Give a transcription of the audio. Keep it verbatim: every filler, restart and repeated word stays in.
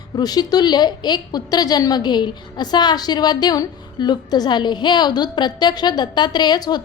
ऋषितुल्य एक पुत्र जन्म घेईल असा आशीर्वाद देऊन लुप्त झाले. हे अवधूत प्रत्यक्ष दत्तात्रेयच होते.